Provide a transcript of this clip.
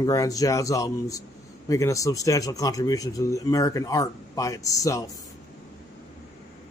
Grant's jazz albums, making a substantial contribution to American art by itself.